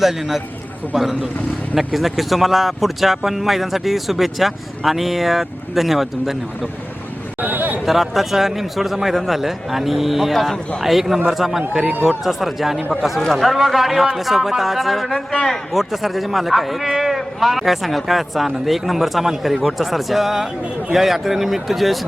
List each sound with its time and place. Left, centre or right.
0.0 s a man's voice: centre
7.4 s a sound: right
7.9 s a man's voice: centre